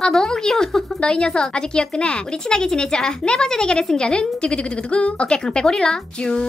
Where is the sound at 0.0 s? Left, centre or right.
Centre.